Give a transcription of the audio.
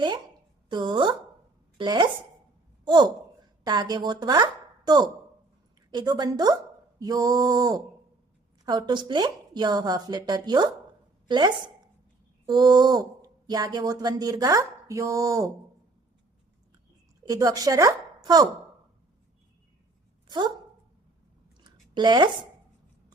ತು plus O. ತಾಗೆ ಓತ್ವ ತೋ. ಇದು ಬಂದು ಯೋ. How to spell? ಯ half letter you plus ಓ. ಯಾಗೆ ಓತ್ವನ್ ದೀರ್ಘ ಯೋ. ಇದು ಅಕ್ಷರ ಫೌ. ಫ ಪ್ಲಸ್.